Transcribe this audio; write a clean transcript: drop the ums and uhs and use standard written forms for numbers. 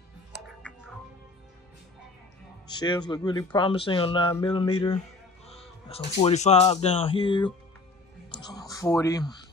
Shells look really promising on 9mm. Got some 45 down here. Some 40.